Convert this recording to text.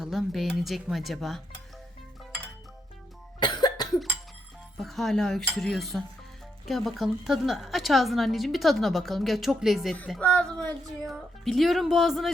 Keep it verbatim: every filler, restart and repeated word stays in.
Bakalım beğenecek mi acaba? Bak hala öksürüyorsun. Gel bakalım tadına, aç ağzını anneciğim, bir tadına bakalım. Gel, çok lezzetli. Boğazım acıyor. Biliyorum boğazına.